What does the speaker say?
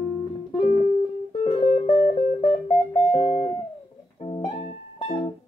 (no speech)